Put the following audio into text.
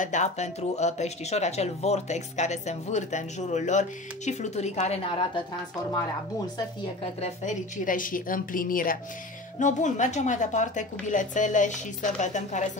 Da, pentru peștișori, acel vortex care se învârte în jurul lor și fluturii care ne arată transformarea. Bun, să fie către fericire și împlinire. No, bun, mergem mai departe cu bilețele și să vedem care sunt.